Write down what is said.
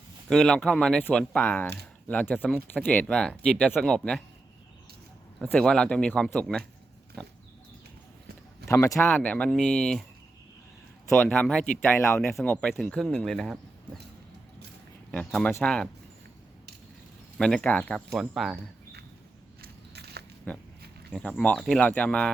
คือเราเข้ามาในสวนป่า เราจะสังเกตว่าจิตจะสงบนะ รู้สึกว่าเราจะมีความสุขนะครับ ธรรมชาติเนี่ยมันมี ส่วนทำให้จิตใจเราเนี่ยสงบไปถึงครึ่งหนึ่งเลยนะครับ นะธรรมชาติ บรรยากาศครับสวนป่า นะครับเหมาะที่เราจะมา